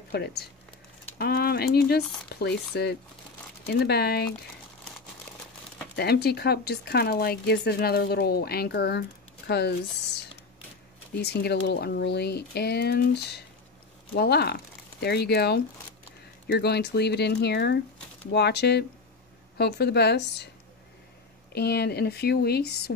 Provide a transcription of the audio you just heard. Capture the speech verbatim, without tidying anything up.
Put it. Um, and you just place it in the bag. The empty cup just kinda like gives it another little anchor 'cause these can get a little unruly, and voila, there you go. You're going to leave it in here, watch it, hope for the best, and in a few weeks